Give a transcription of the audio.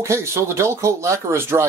Okay, so the Dullcote lacquer is dry.